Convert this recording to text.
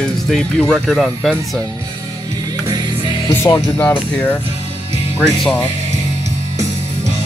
His debut record on Benson. This song did not appear. Great song.